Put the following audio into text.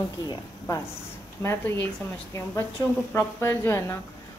की है। बस मैं तो यही समझती हूँ, बच्चों को प्रॉपर जो है ना।